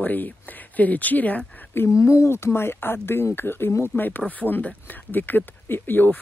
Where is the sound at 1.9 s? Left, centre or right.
Left.